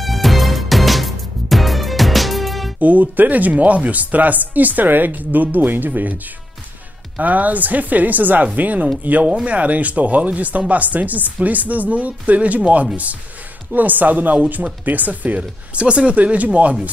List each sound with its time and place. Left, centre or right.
0.0 s music: centre
2.8 s speech: right